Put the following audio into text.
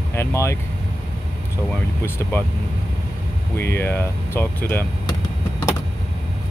Hand mic. So when we push the button, we talk to them.